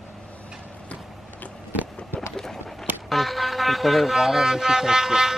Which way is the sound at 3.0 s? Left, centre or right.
Centre.